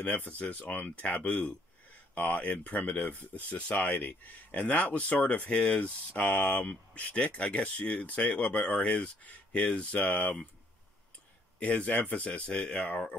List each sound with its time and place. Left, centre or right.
0.4 s speech: left
6.6 s speech: left
11.6 s speech: left